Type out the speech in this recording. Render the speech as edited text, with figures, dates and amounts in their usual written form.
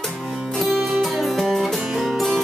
(no speech)